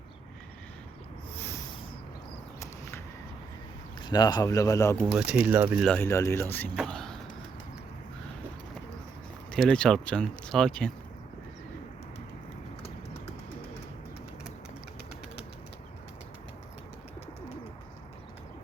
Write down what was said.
La havle ve la kuvvete illa billahil aliyyil azim ya. Tele çarpacaksın. Sakin.